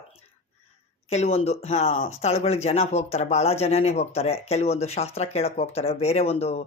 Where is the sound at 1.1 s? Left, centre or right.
Left.